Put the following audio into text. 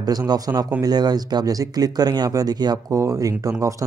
Vibration का option आपको मिलेगा। इस पर आप जैसे क्लिक करेंगे यहाँ पे देखिए आपको रिंगटोन का ऑप्शन।